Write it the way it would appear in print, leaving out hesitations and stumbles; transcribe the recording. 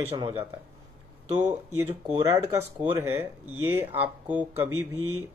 हो जाता है। तो ये जो कोराड का स्कोर है ये आपको कभी भी